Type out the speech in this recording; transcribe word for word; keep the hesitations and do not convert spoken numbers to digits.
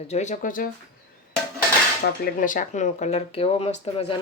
જોઈ શકો છો, પાપલેટના શાકનો કલર કેવો મસ્ત મજાનો.